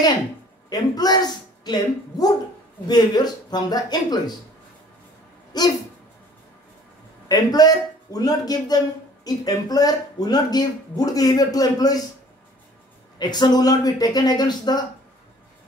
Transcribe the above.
Again, employers claim good behaviors from the employees. If employer will not give them, if employer will not give good behavior to employees, action will not be taken against the